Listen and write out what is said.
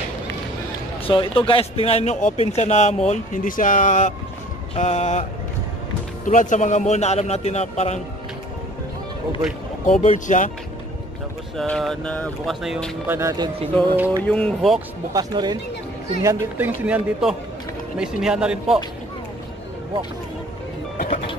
So ito guys, tingnan nyo, open siya na mall. Hindi siya tulad sa mga mall na alam natin na parang covered siya. Tapos nabukas na yung pa natin. So yung Vox bukas na rin. Sinihan dito, yung sinihan dito. May sinihan na rin po. Vox.